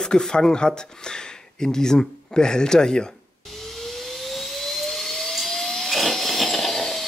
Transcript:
Aufgefangen hat in diesem Behälter hier.